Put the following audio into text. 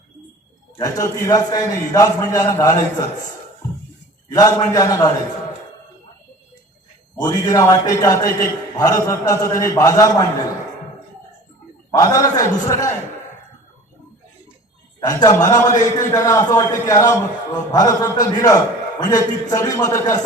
याच्यावरती इलाज काही नाही. इलाज म्हणजे यांना गाडायचंच. इलाज म्हणजे यांना गाडायचं. मोदीजींना वाटते की आता एक एक भारत रत्नाचा त्यांनी बाजार मांडलेला आहे. बाजारच आहे, दुसरं काय? त्यांच्या मनामध्ये येतील, त्यांना असं वाटतं की याला भारतरत्न दिलं म्हणजे ती सगळी मतं त्या.